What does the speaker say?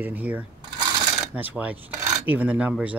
In here. That's why I even the numbers.